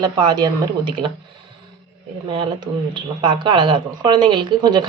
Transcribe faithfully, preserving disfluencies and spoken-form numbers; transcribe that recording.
இல்லை பாதி அந்த மாதிரி ஊற்றிக்கலாம். இது மேலே தூவி விட்டுடலாம். பார்க்க அழகாக இருக்கும். குழந்தைங்களுக்கு கொஞ்சம்.